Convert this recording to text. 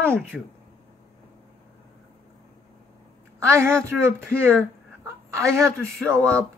With you? I have to appear, I have to show up.